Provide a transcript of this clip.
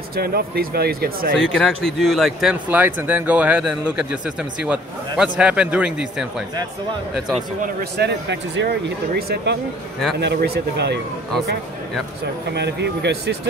It's turned off, these values get saved. So you can actually do like 10 flights and then go ahead and look at your system and see what's happened during these 10 flights. That's the one. That's awesome. If you want to reset it back to zero, you hit the reset button, and that'll reset the value. Awesome. Okay? Yep. So come out of here, we go system.